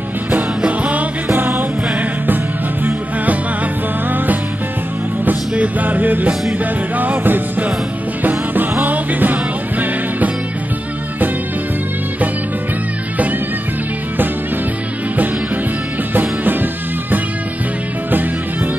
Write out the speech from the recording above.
I'm a honky-tonk man. I do have my fun. I'm gonna stay right here to see that it all gets done. I'm a honky-tonk man.